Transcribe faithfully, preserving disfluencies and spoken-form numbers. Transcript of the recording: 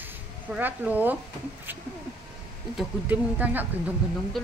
Berat loh. Udah gede mintanya gendong-gendong.